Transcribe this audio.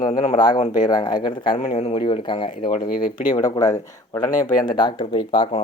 வந்து நம்ம ராகவன் போயிடுறாங்க. அதுக்கடுத்து கண்மணி வந்து முடிவு எடுக்காங்க, இதை இப்படியே விடக்கூடாது, உடனே போய் அந்த டாக்டர் போய் பார்க்கணும்.